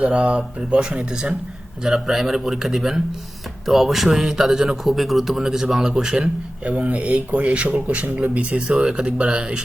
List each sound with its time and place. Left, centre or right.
0.0 s a man's voice: centre